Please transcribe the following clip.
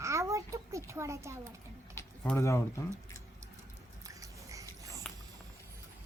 आवडतो की थोडाच आवडतो? थोडंच आवडतं ना.